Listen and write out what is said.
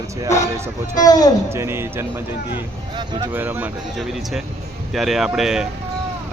છે, આપ જોઈ શકો છો, જેની જન્મ જયંતિ ઉજવવા માટે ઉજવી છે. ત્યારે આપણે.